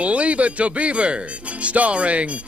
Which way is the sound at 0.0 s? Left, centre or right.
Right.